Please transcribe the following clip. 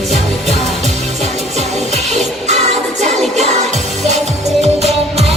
예쁘게.